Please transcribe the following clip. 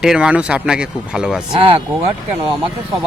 এর মানুষ আপনাকে খুব ভালোবাসে। হ্যাঁ, গোঘাট কেন, আমাকে সবাই।